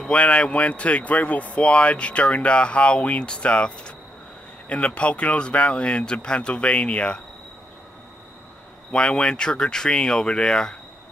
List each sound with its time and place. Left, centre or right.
0.0 s speech: centre
8.9 s speech: centre